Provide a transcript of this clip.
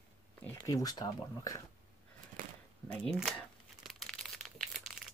És Grievous tábornok. Megint.